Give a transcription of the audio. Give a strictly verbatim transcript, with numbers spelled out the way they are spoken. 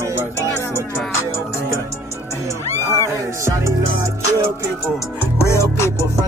Hey, shawty know I kill people, real people.